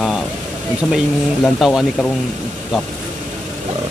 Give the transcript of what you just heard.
Unsa may imong lantaw ani karon, Kap?